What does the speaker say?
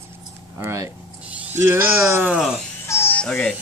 Alright. Yeah! Okay.